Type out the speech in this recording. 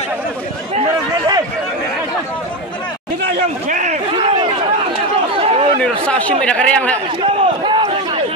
Oh, ni rsa shim ida ka riang le.